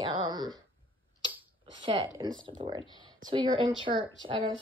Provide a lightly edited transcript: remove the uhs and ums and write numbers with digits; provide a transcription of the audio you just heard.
Said instead of the word. So we were in church. I got